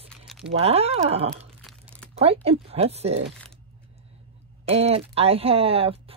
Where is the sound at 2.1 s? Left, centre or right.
Centre.